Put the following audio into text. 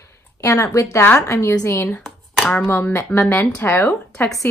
And with that, I'm using our Memento Tuxedo.